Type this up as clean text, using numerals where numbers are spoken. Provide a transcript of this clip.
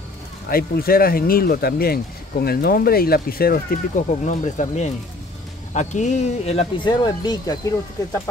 Hay pulseras en hilo también, con el nombre, y lapiceros típicos con nombres también. Aquí el lapicero es Bic, aquí lo que está